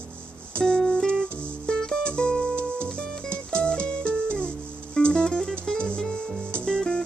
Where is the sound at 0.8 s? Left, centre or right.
Centre.